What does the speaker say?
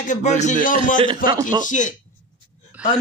Versus your motherfucking shit.